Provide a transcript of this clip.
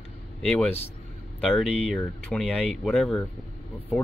It was 30 or 28, whatever, 40.